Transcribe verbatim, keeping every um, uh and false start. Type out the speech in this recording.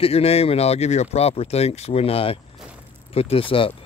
Get your name and I'll give you a proper thanks when I put this up.